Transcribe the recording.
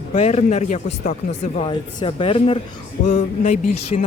Бернер, якось так називається. Бернер, найбільший на